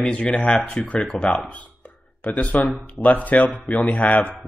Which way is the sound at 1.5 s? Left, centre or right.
Left.